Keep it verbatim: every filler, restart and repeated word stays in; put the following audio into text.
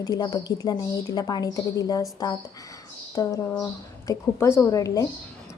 तिला बघितलं नाही, तिला पाणी तरी दिलं असतात. तर ते खूपच ओरडले.